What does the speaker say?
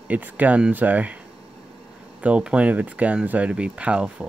Its guns are... The whole point of its guns are to be powerful.